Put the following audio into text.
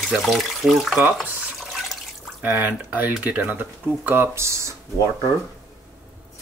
It's about 4 cups, and I'll get another 2 cups water.